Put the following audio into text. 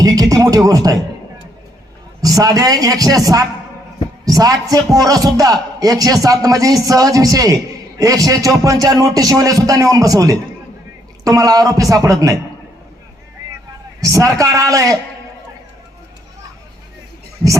ही किती मोठी गोष्ट आहे. साधे 107 7चे पोरं सुद्धा, 107 म्हणजे सहज विषय, 154च्या नोटीसवाले सुद्धा नेऊन बसवले, तुम्हाला आरोपी सापडत नाही. सरकार आलंय.